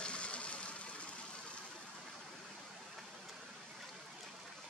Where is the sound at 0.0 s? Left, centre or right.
Left.